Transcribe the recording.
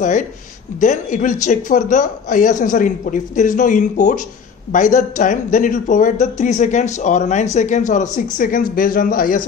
Side, then it will check for the IR sensor input. If there is no inputs by that time, then it will provide the 3 seconds or 9 seconds or 6 seconds based on the IR.